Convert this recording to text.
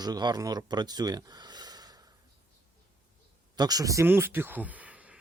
Гарно працює. Так що всім успіху.